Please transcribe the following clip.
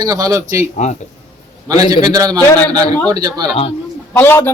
Follow up చేయి. మళ్ళీ చెప్పిన తర్వాత మళ్ళీ నాకు రిపోర్ట్ చెప్పాలా? పల్లా.